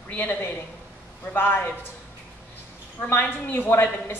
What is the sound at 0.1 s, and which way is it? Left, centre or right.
A man's voice, left.